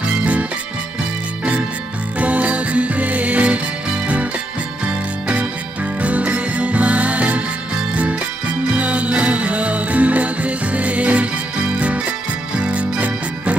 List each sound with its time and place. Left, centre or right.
0.2 s music: right
2.1 s music: right
6.0 s music: right
12.5 s music: right